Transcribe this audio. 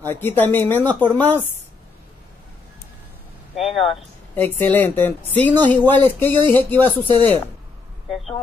Aquí también menos por más. Menos. Excelente. Signos iguales, ¿qué yo dije que iba a suceder? Se